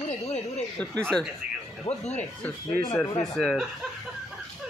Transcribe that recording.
दूर है, दूर है, दूर है। Sir please sir, बहुत दूर है। Sir please sir, please sir.